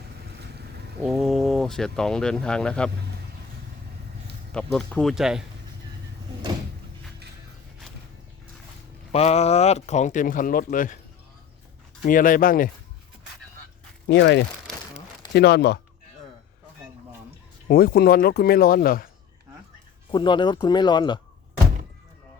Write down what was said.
โอ้ เสียตองเดินทางนะครับ กับรถคู่ใจ ปาดของเต็มคันรถเลย มีอะไรบ้างเนี่ย นี่อะไรเนี่ย ที่นอนบ่ เออก็ห่มหมอน โอ้ยคุณนอนรถคุณไม่ร้อนเหรอ ฮะ คุณนอนในรถคุณไม่ร้อนเหรอ ไม่ร้อน